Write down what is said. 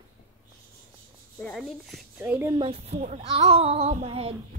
Wait, I need to straighten my foot. Oh, my head.